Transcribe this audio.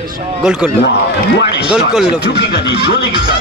গোল করলো, গোল করলো।